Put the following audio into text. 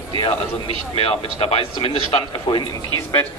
Der also nicht mehr mit dabei ist. Zumindest stand er vorhin im Kiesbett.